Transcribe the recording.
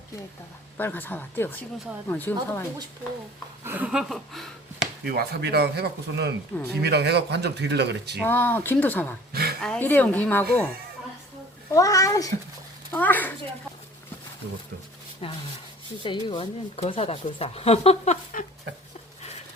이따가. 빨리 가서 사와. 뛰어가. 지금 사야 어, 지금 사와요. 나도 보고 싶어. 이 와사비랑 해갖고서는 김이랑 해갖고 한 점 드리려 그랬지. 아, 김도 사와. 일회용 김하고. 와. 이것도. 야, 진짜 이거 완전 거사다, 거사.